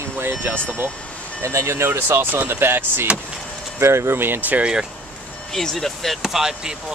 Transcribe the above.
Way adjustable. And then you'll notice also in the back seat, very roomy interior. Easy to fit 5 people.